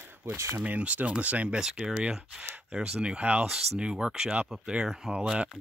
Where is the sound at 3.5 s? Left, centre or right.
Centre.